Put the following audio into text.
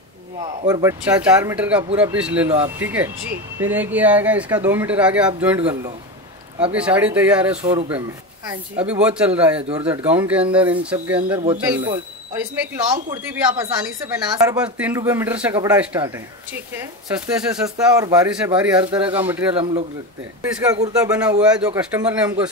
और बच्चा 4 मीटर का पूरा पीस ले लो आप, ठीक है जी। फिर एक ये आएगा, इसका 2 मीटर आगे आप ज्वाइंट कर लो, आपकी साड़ी तैयार है 100 रुपए में। हाँ जी। अभी बहुत चल रहा है जॉर्जेट गाउन के अंदर, इन सब के अंदर बहुत चल रहा है। बिल्कुल। और इसमें एक लॉन्ग कुर्ती भी आप आसानी से बना। हमारे पास 3 रुपए मीटर से कपड़ा स्टार्ट है, ठीक है। सस्ते से सस्ता और भारी से भारी हर तरह का मटेरियल हम लोग रखते हैं। इसका कुर्ता बना हुआ है जो कस्टमर ने हमको।